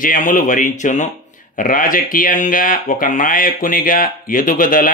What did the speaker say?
విజయములు వరించును. రాజకీయంగా ఒక నాయకునిగా ఎదుగుదల.